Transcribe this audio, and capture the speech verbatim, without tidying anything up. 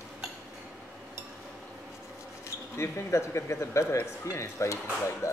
Do you think that you can get a better experience by eating like that?